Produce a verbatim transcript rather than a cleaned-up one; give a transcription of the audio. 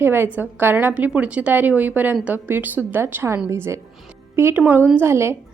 ठेवायचं, कारण आपली पुढची तयारी होईपर्यंत पीठसुद्धा छान भिजेल. पीठ मळून झाले.